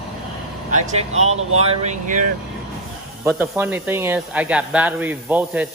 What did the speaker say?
I check all the wiring here, but the funny thing is I got battery voltage.